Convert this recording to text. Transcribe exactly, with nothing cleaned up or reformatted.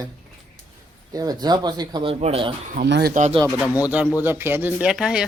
તે હવે જ પછી ખબર પડે. હમણાં તો આ જો આ બધા મોજા ને બોજા ફેદીને બેઠા છે.